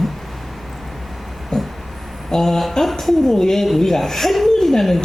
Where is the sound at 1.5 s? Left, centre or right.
Centre.